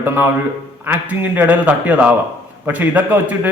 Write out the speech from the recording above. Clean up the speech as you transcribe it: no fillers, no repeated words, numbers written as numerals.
പെട്ടെന്ന് ആ ഒരു ആക്ടിങ്ങിന്റെ ഇടയിൽ തട്ടിയതാവാം. പക്ഷെ ഇതൊക്കെ വെച്ചിട്ട്